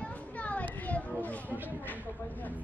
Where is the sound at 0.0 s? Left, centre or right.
Left.